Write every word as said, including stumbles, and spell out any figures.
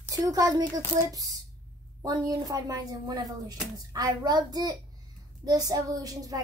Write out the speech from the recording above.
Two Cosmic Eclipse, one Unified Minds, and one Evolutions. I rubbed it, this Evolutions pack.